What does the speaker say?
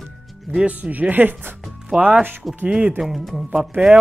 Desse jeito. Plástico aqui, tem um papel.